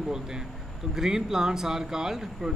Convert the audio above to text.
बोलते हैं। तो green plants are called.